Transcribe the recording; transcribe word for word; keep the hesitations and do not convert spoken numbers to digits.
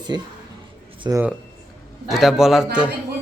তো যেটা বলার তো।